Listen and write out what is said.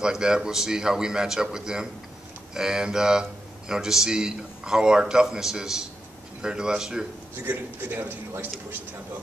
Like that. We'll see how we match up with them, and just see how our toughness is compared to last year. Is it good to have a team that likes to push the tempo?